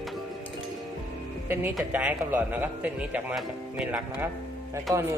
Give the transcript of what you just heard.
เส้นนี้จะจ่ายให้กับหลอดนะครับ เส้นนี้จะมาจากเมนหลักนะครับ แล้วก็นิว